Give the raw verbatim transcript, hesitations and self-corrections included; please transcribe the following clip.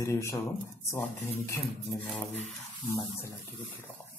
അന്തരീക്ഷവും സ്വാധീനിക്കും എന്നുള്ളത് മനസ്സിലാക്കി വെക്കുക.